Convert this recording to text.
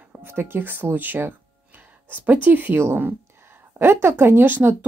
В таких случаях. Спатифиллум. Это, конечно,